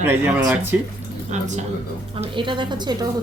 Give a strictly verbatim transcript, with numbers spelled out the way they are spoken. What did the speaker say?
প্রাইজে আমরা রাখছি। আচ্ছা, আমি এটা দেখাচ্ছি, এটাও।